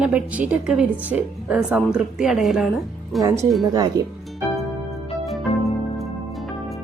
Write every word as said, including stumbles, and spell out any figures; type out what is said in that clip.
ബെഡ്ഷീറ്റൊക്കെ വിരിച്ച് സംതൃപ്തി അടയലാണ് ഞാൻ ചെയ്യുന്ന കാര്യം.